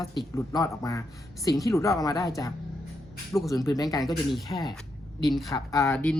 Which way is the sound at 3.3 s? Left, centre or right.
Centre.